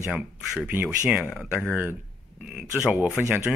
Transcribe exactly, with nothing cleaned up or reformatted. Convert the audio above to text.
享水平有限，但是至少我分享真。